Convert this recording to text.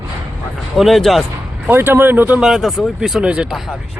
অনেক জাহাজ। ওইটা মানে নতুন বানাইতেছে, ওই পিছনে যেটা।